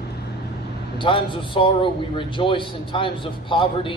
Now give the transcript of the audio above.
In times of sorrow, we rejoice. In times of poverty,